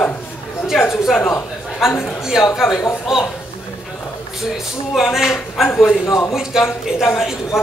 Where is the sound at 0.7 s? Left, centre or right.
Left.